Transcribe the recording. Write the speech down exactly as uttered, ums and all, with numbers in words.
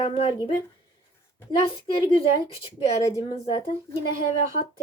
Camlar gibi. Lastikleri güzel. Küçük bir aracımız zaten. Yine H V Hat.